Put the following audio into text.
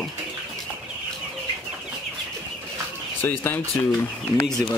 So it's time to mix the